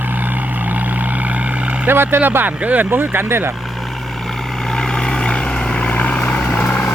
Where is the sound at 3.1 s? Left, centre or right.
Right.